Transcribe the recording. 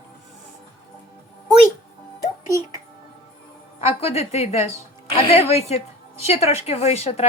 Ой, тупик. А куди ти йдеш? А де вихід? Ще трошки вище треба.